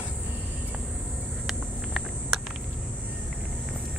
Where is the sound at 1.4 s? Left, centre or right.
Centre.